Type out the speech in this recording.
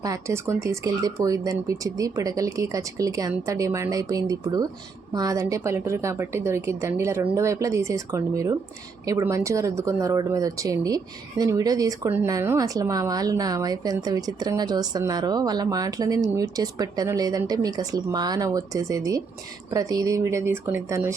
Pack చేసుకొని తీసుకెళ్తే పోయిద్ది అనిపించింది. పిడకలకి కచికలకి అంతా డిమాండ్ అయిపోయింది ఇప్పుడు. మాదంటే పల్లెటూరు కాబట్టి దొరికిద్దండి. ఇలా రెండు వైపులా తీసేసుకోండి మీరు. ఇప్పుడు మంచిగా రుద్దుకున్న రోడ్డు మీద వచ్చేయండి. నేను వీడియో తీసుకుంటున్నాను. అసలు మా వాళ్ళు నా వైపు ఎంత విచిత్రంగా చూస్తున్నారో, వాళ్ళ మాటలు నేను మ్యూట్ చేసి పెట్టాను, లేదంటే మీకు అసలు మా నవ్వు వచ్చేసేది. ప్రతిదీ వీడియో తీసుకుని ఇద్దాను.